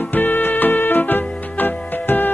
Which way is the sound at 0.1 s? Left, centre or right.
Left.